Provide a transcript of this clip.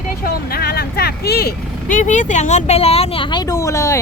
ได้ชมนะคะ หลังจากที่พี่ๆเสียเงินไปแล้วเนี่ยให้ดูเลย